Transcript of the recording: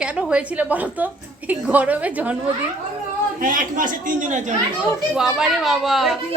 কেন হয়েছিল বলতো এই গরমে জন্মদিন? হ্যাঁ, এক মাসে তিনজনের জন্ম। বাবা রে বাবা।